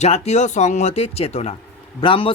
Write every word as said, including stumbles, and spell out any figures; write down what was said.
জাতীয় সংহতির চেতনা। ব্রাহ্ম।